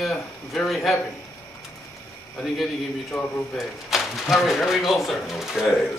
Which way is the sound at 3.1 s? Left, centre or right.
Left.